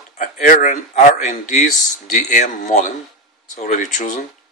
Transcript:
RNDIS DM modem. It's already chosen.